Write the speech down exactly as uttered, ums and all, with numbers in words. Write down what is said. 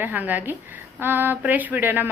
ಹಾಗಾಗಿ ಫ್ರೆಶ್ ವಿಡಿಯೋನ.